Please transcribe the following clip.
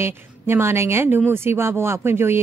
မြန်မာနိုင်ငံလူမှုစီးပွားဘဝဖွံ့ဖြိုးရေး